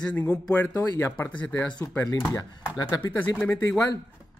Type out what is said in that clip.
Ningún puerto y aparte se te da súper limpia. La tapita simplemente igual.